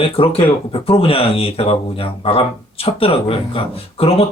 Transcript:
그렇게 해갖고 100% 분양이 돼가고 그냥 마감 쳤더라고요. 그러니까 그런 것.